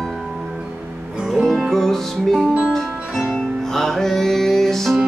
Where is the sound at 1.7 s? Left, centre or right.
Centre.